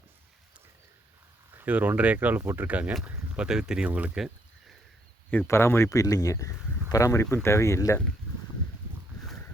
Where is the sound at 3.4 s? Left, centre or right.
Centre.